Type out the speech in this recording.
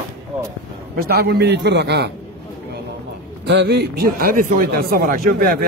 باش تعرفوا الميني يتفرق. ها هذه سويتها الصفراء، شوف فيها.